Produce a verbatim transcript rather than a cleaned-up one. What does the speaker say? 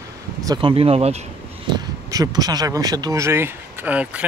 Zakombinować. Przypuszczam, że jakbym się dłużej kręcił.